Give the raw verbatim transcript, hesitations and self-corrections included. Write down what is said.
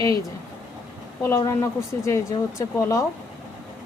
এই যে পোলাও রান্না করছি, যে এই যে হচ্ছে পোলাও।